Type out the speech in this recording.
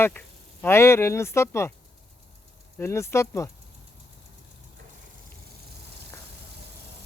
Bak. Hayır, elini ıslatma. Elini ıslatma.